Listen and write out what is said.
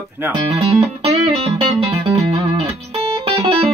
Now.